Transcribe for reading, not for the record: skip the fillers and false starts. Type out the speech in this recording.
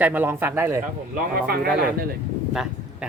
ใจมาลองฟังได้เลย ครับผมลองมาฟังหน้าร้านได้เลย นะ